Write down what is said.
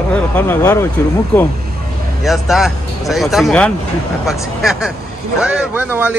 La Palma Guaro, Churumuco. Ya está, pues ahí estamos. Pues bueno, vale.